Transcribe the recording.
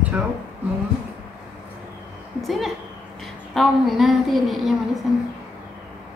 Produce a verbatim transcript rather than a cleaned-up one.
ឈប់មុនស៊ីណាតោងឯណាទៀតនេះញ៉ាំអានេះសិន។